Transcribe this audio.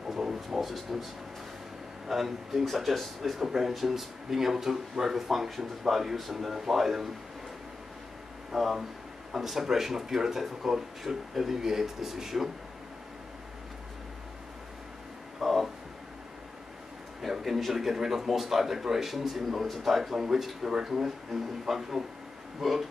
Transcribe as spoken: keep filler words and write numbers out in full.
Although in small systems. And things such as list comprehensions, being able to work with functions as values and then apply them. Um, and the separation of pure and stateful code should alleviate this issue. Uh, yeah, we can usually get rid of most type declarations, even though it's a typed language we're working with in, in the functional world.